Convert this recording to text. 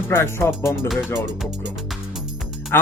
প্রায় সব বন্ধ হয়ে যাওয়ার উপক্রম।